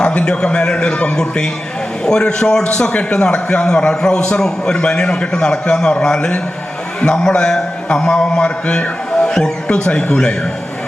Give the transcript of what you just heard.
അതിന്റെയൊക്കെ മേലെയുള്ള ഒരു പെൺകുട്ടി ഒരു ഷോർട്സൊക്കെ ഇട്ട് നടക്കുക എന്ന് പറഞ്ഞാൽ, ട്രൗസറും ഒരു ബനിയനൊക്കെ ഇട്ട് നടക്കുക എന്ന് പറഞ്ഞാൽ നമ്മുടെ അമ്മാവന്മാർക്ക് ഒട്ടും സഹിക്കൂലായിരുന്നു.